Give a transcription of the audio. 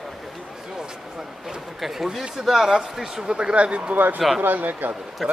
У Виси, да, раз в 1000 фотографий бывают шедевральные кадры.